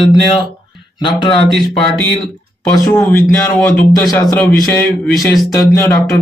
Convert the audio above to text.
Doctor Atish Patil, पशु विज्ञान व दुग्धशास्त्र विषय विशेष तज्ज्ञ डॉक्टर.